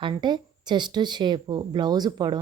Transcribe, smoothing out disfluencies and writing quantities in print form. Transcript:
అంటే chest shape, blouse పొడవు.